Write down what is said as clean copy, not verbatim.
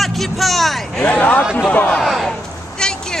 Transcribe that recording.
Occupy! And occupy! Thank you.